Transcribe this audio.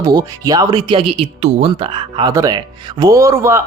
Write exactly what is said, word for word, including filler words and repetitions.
ಯಾವ ರೀತಿಯಾಗಿ ಇತ್ತು ಅಂತ. ಆದರೆ ಓರ್ವ.